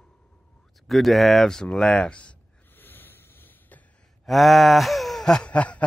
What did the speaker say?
It's good to have some laughs. Ah.